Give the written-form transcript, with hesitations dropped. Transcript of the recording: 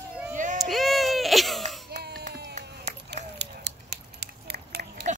Yay!